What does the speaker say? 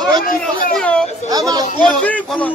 Ẹ máa kú.